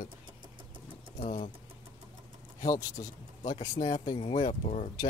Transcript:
Helps to, like a snapping whip or a